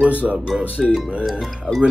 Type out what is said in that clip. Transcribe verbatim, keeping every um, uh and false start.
What's up, bro? See, man, I really.